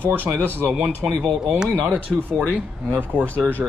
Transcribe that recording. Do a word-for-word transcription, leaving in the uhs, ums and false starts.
Fortunately, this is a one twenty volt only, not a two forty. And of course, there's your